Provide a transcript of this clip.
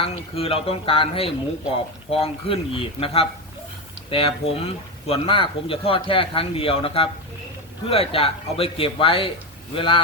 คือเราต้องการให้หมูกรอบพองขึ้นอีกนะครับ แต่ผมส่วนมากผมจะทอดแค่ครั้งเดียวนะครับ เพื่อจะเอาไปเก็บไว้เวลา